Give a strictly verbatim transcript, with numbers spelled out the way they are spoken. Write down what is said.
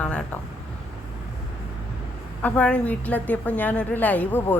കേട്ടോ. അപ്പോഴാണ് വീട്ടിലെത്തിയപ്പോൾ ഞാനൊരു ലൈവ് പോയി.